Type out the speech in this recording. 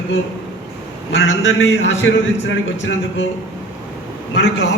మనందరినీ ఆశీర్వదించడానికి వచ్చినందుకు మనకు.